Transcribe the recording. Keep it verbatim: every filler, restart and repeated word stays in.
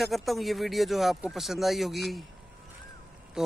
आशा करता हूँ ये वीडियो जो है आपको पसंद आई होगी। तो।